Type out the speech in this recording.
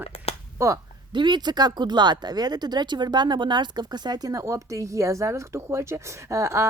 О, дивіться, яка кудлата. Видите, до речі, вербена бонарська в касеті на опти є. Зараз хто хоче. А